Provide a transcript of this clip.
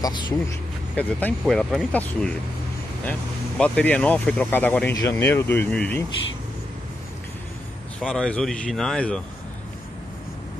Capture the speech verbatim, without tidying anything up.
Tá sujo. Quer dizer, tá em poeira, pra mim tá sujo, né? Bateria nova, foi trocada agora em janeiro de dois mil e vinte. Os faróis originais, ó.